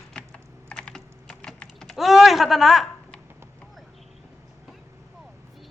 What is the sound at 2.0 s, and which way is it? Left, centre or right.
Speech, centre.